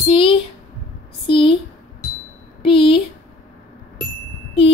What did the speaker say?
C, C, B, E.